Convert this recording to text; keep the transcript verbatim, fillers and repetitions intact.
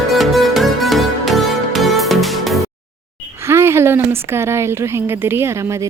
Hi, hello, ನಮಸ್ಕಾರ. ಎಲ್ಲರೂ ಹೆಂಗದಿರಿ? ಆರಾಮದಿರಿ?